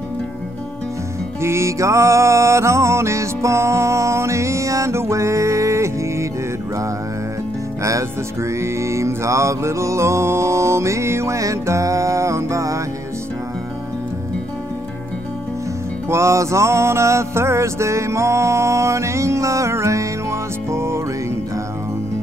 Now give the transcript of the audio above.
He got on his pony and away he did ride, as the screams of little Omie went down by his side. 'Twas on a Thursday morning, the rain was pouring down.